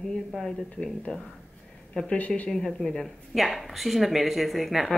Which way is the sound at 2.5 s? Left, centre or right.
Centre.